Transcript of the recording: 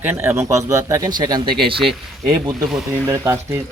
এবং কক্সবাজার থাকেন, সেখান থেকে এসে এই বুদ্ধ প্রতিবিম্বের কাজটি।